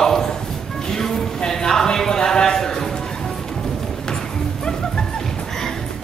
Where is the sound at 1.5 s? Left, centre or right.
Centre.